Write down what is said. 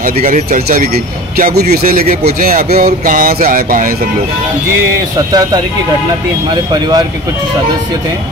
अधिकारी चर्चा भी की। क्या कुछ विषय लेके पहुंचे हैं यहाँ पे और कहाँ से आए पाए हैं सब लोग? जी, 17 तारीख की घटना थी। हमारे परिवार के कुछ सदस्य थे।